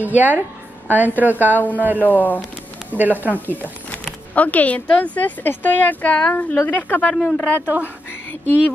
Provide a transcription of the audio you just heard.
Adentro de cada uno de los tronquitos. Ok, entonces estoy acá, logré escaparme un rato y